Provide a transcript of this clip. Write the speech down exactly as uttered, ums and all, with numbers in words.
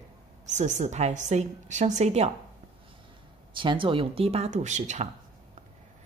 四四拍 C 升 C 调，前奏用低八度试唱。